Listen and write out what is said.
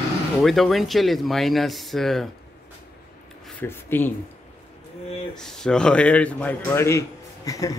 With the wind chill is minus 15. So here is my buddy.